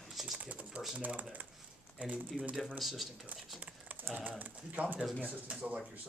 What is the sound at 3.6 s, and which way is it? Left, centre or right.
Typing, right.